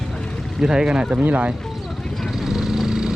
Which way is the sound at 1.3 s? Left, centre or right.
Right.